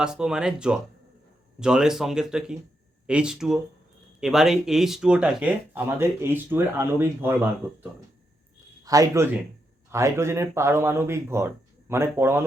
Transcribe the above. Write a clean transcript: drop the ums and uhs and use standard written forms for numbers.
বাষ্প মানে জল, জলের সংকেতটা কি? H2O। এবার এই H2Oটাকে আমাদের H2 এর আণবিক ভর বার করতে হবে। হাইড্রোজেনের পারমাণবিক ভর মানে পরমাণু।